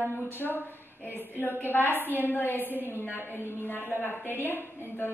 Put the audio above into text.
Mucho. Lo que va haciendo es eliminar la bacteria. Entonces,